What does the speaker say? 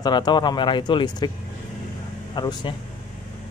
Rata-rata warna merah itu listrik arusnya.